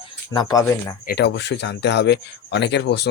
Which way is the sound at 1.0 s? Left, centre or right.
Left.